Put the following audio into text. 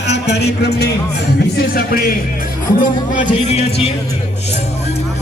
આ કાર્યક્રમને વિશેષ આપણે ખુલ્લો મૂકવા જઈ રહ્યા છીએ.